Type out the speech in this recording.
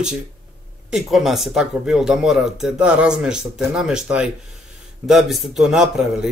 Kući. I kod nas je tako bilo da morate da razmeštate nameštaj da biste to napravili.